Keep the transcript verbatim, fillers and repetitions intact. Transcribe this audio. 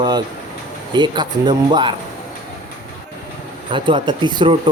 एकच नंबर. हा तो आता तिसरो.